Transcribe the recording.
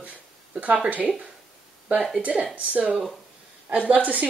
the copper tape, but it didn't. So I'd love to see